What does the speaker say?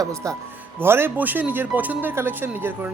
ব্যবস্থা। ঘরে বসে নিজের পছন্দের কালেকশন নিজের করে।